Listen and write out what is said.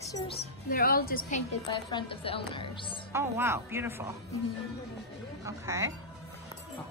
They're all just painted by a friend of the owners. Oh, wow. Beautiful. Okay.